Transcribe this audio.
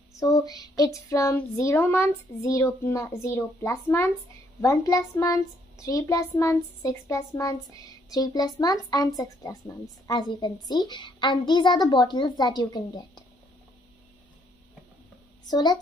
So it's from 0 months, 0 plus months, 1 plus months, 3 plus months, 6 plus months, 3 plus months and 6 plus months, as you can see. And these are the bottles that you can get. So let's